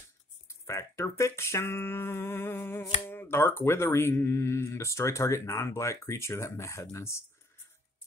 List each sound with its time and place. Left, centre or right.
0.5 s speech: left